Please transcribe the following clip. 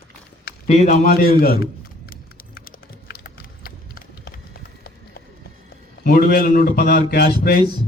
T Ramadevi గారు 3116 cash prize.